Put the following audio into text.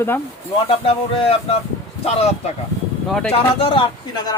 দাম? নোয়াটা আপনার পড়বে আপনার 4000 টাকা। নোয়াটা 4000 আর 3000।